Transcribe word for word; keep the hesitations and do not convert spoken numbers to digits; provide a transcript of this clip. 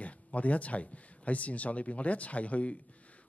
我哋一齊喺線上裏邊，我哋一齊去。